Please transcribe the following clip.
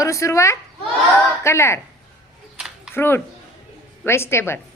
करू सुरुवात. Colour, fruit, vegetable.